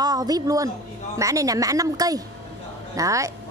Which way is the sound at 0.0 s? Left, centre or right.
Centre.